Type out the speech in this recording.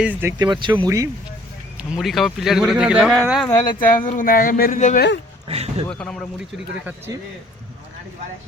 দেখতে পাচ্ছ মুড়ি, মুড়ি খাওয়া প্লেয়ারগুলো দেখলাম। নাহলে মেরে দেবে। তো এখন আমরা মুড়ি চুরি করে খাচ্ছি।